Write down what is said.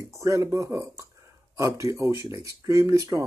Incredible Hulk of the ocean, extremely strong.